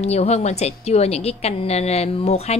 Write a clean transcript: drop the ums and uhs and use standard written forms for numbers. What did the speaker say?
Nhiều hơn mình sẽ chừa những cái cành 1 2.